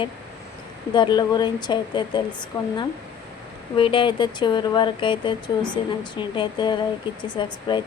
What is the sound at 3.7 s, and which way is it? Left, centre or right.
Speech, left.